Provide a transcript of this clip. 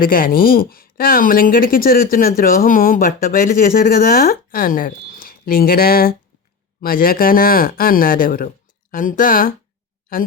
కానీ రామలింగడికి జరుగుతున్న ద్రోహము బట్టబయలు చేశాడు కదా అన్నాడు. లింగడా మజాకానా అన్నారెవరు. అంతా.